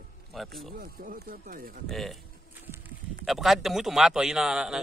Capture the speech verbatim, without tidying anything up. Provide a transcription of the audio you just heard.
Olha, pessoal. É. É por causa de ter muito mato aí na, na,